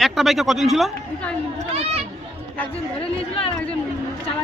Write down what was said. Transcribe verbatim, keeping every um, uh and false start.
একটা বাইকে কজন ছিল? দুটো দুটো লোক ছিল। একজন ধরে নিয়েছিল আর একজন চালা।